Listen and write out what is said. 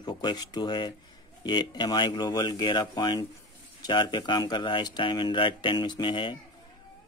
Poco X2 है, ये MI global 11.4 पे काम कर रहा है इस टाइम। एंड्रॉयड 10 इसमें है।